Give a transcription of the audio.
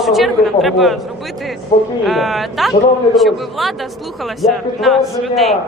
Першу чергу нам треба зробити так, щоб влада слухалася нас, людей.